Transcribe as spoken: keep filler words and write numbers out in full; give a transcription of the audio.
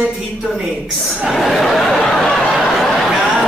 Tito nix. Ja.